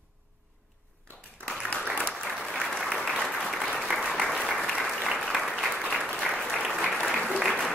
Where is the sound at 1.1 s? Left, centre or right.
Left.